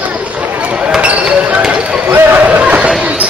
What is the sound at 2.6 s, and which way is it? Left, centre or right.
Bow-wow, right.